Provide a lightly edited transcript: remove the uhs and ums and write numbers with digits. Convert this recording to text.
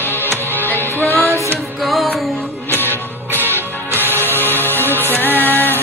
And cross of gold. And the